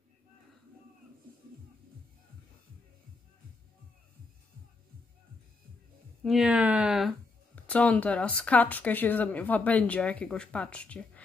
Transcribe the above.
Nie. Co on teraz? Kaczkę się zamienia. Łabędzia jakiegoś, patrzcie.